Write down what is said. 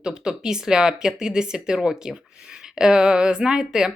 Тобто після 50 років. Знаєте,